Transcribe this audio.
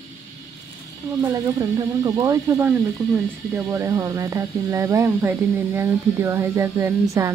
खुलुमबाय लोगोफोर, नोंथांमोनखौ बयखौबो आंनि बे गुबुन मोनसे भिडिअ बरायहरनाय थाफिनलायबाय। ओमफ्राय दिनैनि आंनि भिडिअआहाय जागोन।